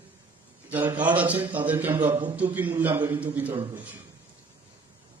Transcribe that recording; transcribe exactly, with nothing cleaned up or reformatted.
যারা কার্ড আছে তাদেরকে আমরা ভর্তুকি মূল্যে আমরা কিন্তু বিতরণ করছি।